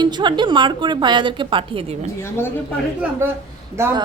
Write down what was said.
Screenshot দিয়ে mark করে ভাইয়াদেরকে পাঠিয়ে দিবেন। জি, আমাদেরকে পাঠিয়ে দিলে আমরা দাম।